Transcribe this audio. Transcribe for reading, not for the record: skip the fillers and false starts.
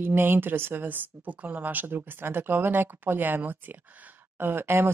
I ne interesuje vas bukvalno vaša druga strana. Dakle, ovo je neko polje emocija.